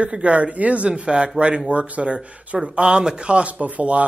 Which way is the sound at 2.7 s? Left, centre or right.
Right.